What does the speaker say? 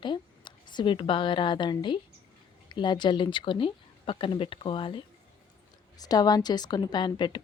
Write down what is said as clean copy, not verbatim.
Sweet బాగా రాదండి. ఇలా జల్లించుకొని పక్కన పెట్టుకోవాలి. స్టవ్ ఆన్ చేసుకొని ప్యాన్.